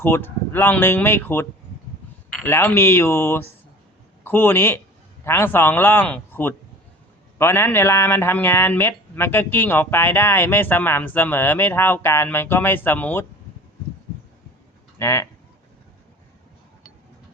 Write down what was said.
ขุดร่องหนึ่งไม่ขุด แล้วมีอยู่ คู่นี้ทั้งสองร่องขุด เพราะนั้นเวลามันทำงานเม็ดมันก็กลิ้งออกไปได้ไม่สม่ำเสมอไม่เท่ากันมันก็ไม่ smooth นะ